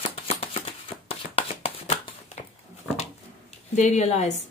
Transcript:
They realize.